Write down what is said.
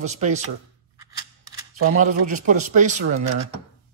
A spacer. So I might as well just put a spacer in there.